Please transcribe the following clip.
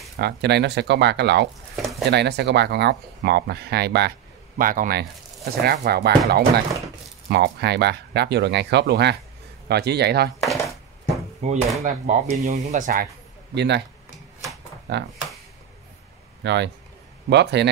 Đó, trên đây nó sẽ có ba cái lỗ, trên đây nó sẽ có ba con ốc, 1 nè, 2, 3, ba con này nó sẽ ráp vào ba cái lỗ bên đây, 1, 2, 3, ráp vô rồi ngay khớp luôn ha. Rồi chỉ vậy thôi. Mua về chúng ta bỏ pin vô chúng ta xài pin đây. Đó. Rồi bóp thì anh